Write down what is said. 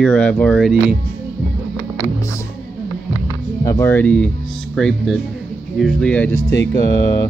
Here I've already scraped it. Usually I just take a